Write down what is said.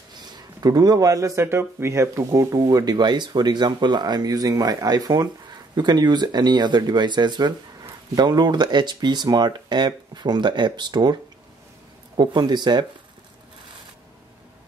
To do the wireless setup, we have to go to a device. For example, I'm using my iPhone. You can use any other device as well. Download the HP Smart app from the App Store. Open this app.